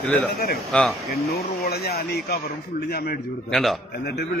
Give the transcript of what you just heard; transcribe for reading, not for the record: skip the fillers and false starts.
ഇല്ലില്ല. 800 രൂപയോളം ഞാൻ ഈ കവറും ഫുള്ള് ഞാൻ മേടിച്ചു കൊടുത്തു. കണ്ടോ? എന്നിട്ട്.